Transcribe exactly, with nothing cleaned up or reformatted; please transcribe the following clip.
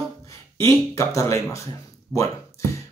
Y captar la imagen. Bueno,